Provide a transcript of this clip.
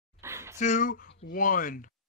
2, 1.